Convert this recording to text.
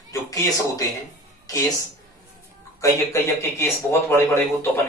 जो केस होते हैं, केस कई कई के केस बहुत बड़े बड़े हो तो अपन।